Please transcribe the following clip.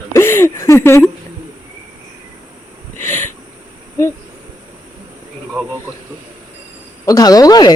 ও ঘাগাও করে।